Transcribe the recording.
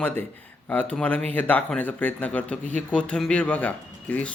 मध्ये तुम्हाला मी हे दाखवण्याचा प्रयत्न करतो की ही कोथिंबीर बघा किती.